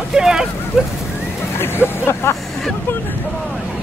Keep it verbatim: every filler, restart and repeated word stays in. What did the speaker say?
Come on.